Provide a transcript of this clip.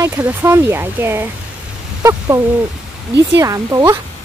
California 嘅北部以至南部啊。